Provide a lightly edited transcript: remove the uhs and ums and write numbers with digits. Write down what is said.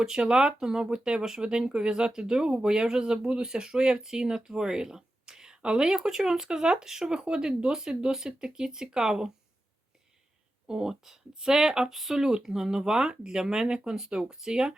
Почала, то, мабуть, треба швиденько в'язати другу, бо я вже забудуся, що я в цій натворила. Але я хочу вам сказати, що виходить досить-досить таки цікаво. От. Це абсолютно нова для мене конструкція.